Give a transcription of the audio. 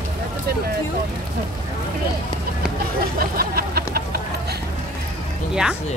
Yeah?